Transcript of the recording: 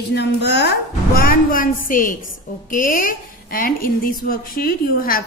Page number 116. Okay. And in this worksheet you have